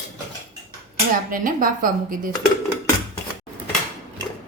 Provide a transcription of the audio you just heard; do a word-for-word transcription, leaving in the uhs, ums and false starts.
હવે આપણે એને બાફવા મૂકી દઈશું.